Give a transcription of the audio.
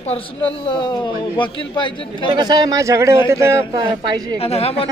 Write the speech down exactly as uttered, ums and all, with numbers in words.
Personal वकील पाहिजे. ते कसं आहे, माझे झगडे होते तर प- पाहिजे. आणि हा.